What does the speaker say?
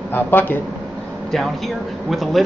bucket down here with a lid.